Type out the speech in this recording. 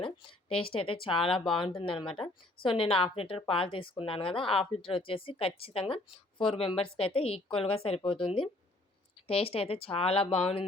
Taste అయితే చాలా బాగుంటుందన్నమాట. సో నేను హాఫ్ లీటర్ పాలు తీసుకున్నాను కదా, హాఫ్ లీటర్ వచ్చేసి ఖచ్చితంగా 4 మెంబర్స్కి అయితే ఈక్వల్గా సరిపోతుంది. టేస్ట్ అయితే చాలా బాగుంది.